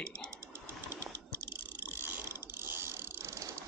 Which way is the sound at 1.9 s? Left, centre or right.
Right.